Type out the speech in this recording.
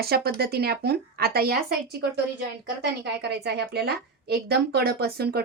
अशा पद्धतीने आपण आता या साईडची कटोरी जॉईंट करताना काय करायचं आहे आपल्याला, एकदम कडपासून.